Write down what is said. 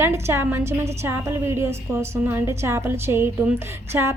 ఇలాంటి మంచి మంచి చేపల వీడియోస్ కోసం, అంటే చేపలు చేయటం, చేప.